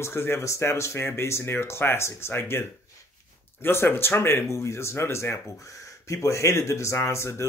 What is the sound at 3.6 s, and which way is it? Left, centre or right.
Speech, left.